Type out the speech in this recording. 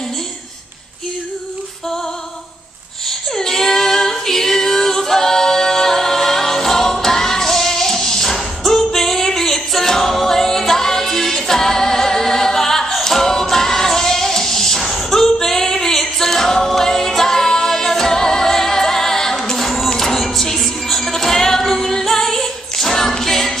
And if you fall, and if you fall, hold my hand. Ooh, baby, it's a long way down to the top of the river. Hold my hand. Ooh, baby, it's a long way down, a long way down. The wolves will chase you by the pale moonlight. Drunk in.